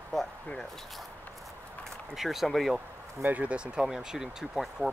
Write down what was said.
But who knows? I'm sure somebody will measure this and tell me I'm shooting 2.4